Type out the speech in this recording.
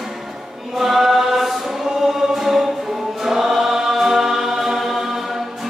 Masumpungan.